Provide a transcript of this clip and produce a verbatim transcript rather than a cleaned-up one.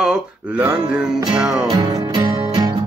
London town.